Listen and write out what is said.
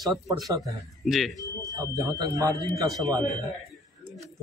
100% है जी। अब जहाँ तक मार्जिन का सवाल है।